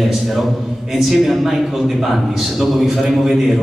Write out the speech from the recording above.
All'estero e insieme a Michael De Pannis, dopo vi faremo vedere.